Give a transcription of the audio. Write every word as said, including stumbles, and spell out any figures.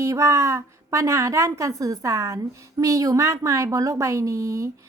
ว่าปัญหาด้านการสื่อสารมีอยู่มากมายบนโลกใบนี้